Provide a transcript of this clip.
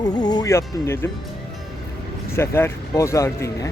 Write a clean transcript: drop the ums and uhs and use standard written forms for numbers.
Hu yaptım dedim. Bu sefer bozardı yine.